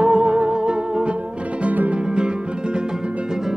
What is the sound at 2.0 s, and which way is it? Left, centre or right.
Music, right.